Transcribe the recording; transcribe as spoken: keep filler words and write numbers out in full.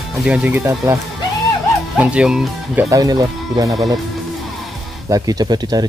Anjing-anjing kita telah mencium, nggak tahu ini, Lur, buruan apa, Lur. Lagi coba dicari.